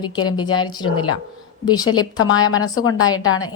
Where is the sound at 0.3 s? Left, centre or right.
Centre.